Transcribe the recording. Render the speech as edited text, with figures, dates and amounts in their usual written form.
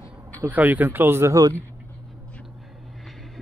Look how you can close the hood.